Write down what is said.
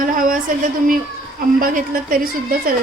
मला हवं असेल तर तुम्ही आंबा घेतलात तरीसुद्धा चालेल.